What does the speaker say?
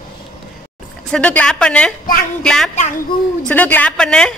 சித்து clap பண்ணு. Clap. சித்து clap பண்ணு.